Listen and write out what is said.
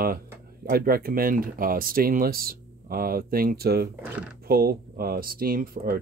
I'd recommend stainless thing to pull steam or